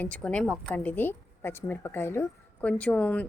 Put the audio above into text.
పెంచుకునే మొక్క అండి ఇది. పచ్చిమిరపకాయలు కొంచెం.